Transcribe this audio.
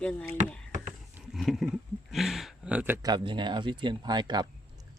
ยังไงเนี่ย เราจะกลับยังไงเอาพี่เทียนพายกลับ